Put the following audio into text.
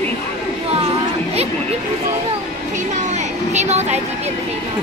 哇，哎，你捕捉到黑猫哎，黑猫宅急便的黑猫。